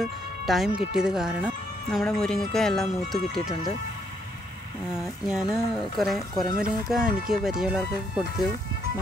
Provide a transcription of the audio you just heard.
Time കിട്ടിയത് കാരണം നമ്മുടെ മുരിങ്ങക്കായ എല്ലാം മൂത്ത് കിട്ടിയിട്ടുണ്ട്. ഞാൻ കുറേ മുരിങ്ങക്കായ എനിക്ക് പരിചയമുള്ളവർക്കൊക്കെ കൊടുത്തു.